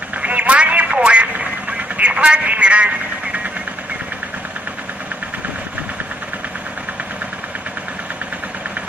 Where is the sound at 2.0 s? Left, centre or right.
Right.